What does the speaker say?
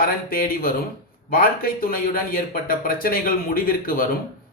வரன் தேடி வரும். வாழ்க்கை துணையுடன் ஏற்பட்ட பிரச்சனைகள் முடிவிற்கு வரும்.